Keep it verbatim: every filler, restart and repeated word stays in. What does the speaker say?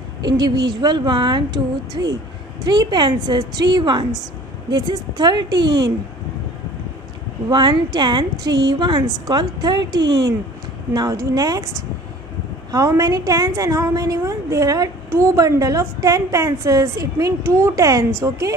Individual one, two, three. Three pencils, three ones. This is thirteen. one, ten, three ones, called thirteen. Now do next. How many tens and how many ones? There are two bundle of ten pencils. It means two tens. Okay.